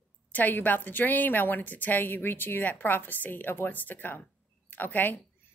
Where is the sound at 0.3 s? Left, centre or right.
Left.